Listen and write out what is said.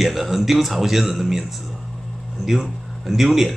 了，很丢朝鲜人的面子，很丢脸。